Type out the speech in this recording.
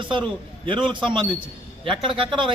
చేస్తారు ఎరువులకు సంబంధించి ఎక్కడికక్కడ.